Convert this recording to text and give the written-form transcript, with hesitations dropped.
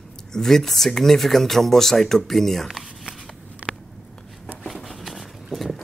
with significant thrombocytopenia.